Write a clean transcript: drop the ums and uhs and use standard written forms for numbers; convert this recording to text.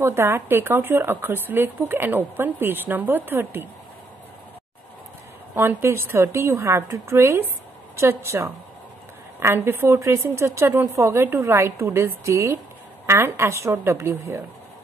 For that, take out your Akhar Sulekh book and open page number 30. On page 30, you have to trace Chacha. And before tracing Chacha, don't forget to write today's date and H.W here.